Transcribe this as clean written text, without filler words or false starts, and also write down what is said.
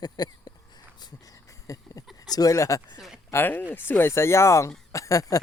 สวยเหรอ สวย เออ สวยสยอง